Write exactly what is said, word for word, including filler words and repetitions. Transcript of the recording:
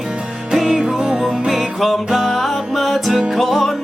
ให้รู้ว่ามีความรักมาจากคน